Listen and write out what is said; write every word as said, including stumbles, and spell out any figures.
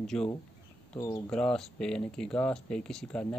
जो तो ग्रास पे, यानी कि घास पे किसी का।